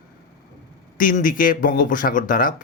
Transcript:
তিন দিকে বঙ্গোপসাগর দ্বারা।